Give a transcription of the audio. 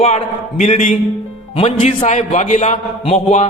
Vad, Bildi, મંજી Saheb Vaghela, Mahuva.